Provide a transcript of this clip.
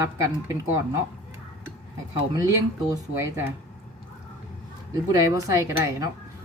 รับกันเป็นก้อนเนาะ ให้เขามันเลี้ยงตัวสวยจ้ะ หรือผู้ใดบ่ใส่ก็ได้เนาะ